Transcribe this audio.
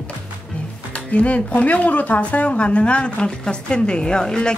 네. 얘는 범용으로 다 사용 가능한 그런 기타 스탠드예요. 일렉.